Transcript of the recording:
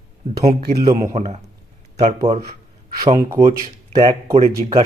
ঢোক গিলল মোহনা। তারপর সংকোচ ত্যাগ করে জিজ্ঞাসা।